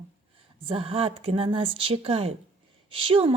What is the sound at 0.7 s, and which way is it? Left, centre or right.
Speech, right.